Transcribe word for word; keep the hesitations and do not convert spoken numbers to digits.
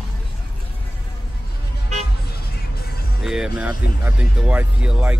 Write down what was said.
Yeah, man, I think I think the wifey will like.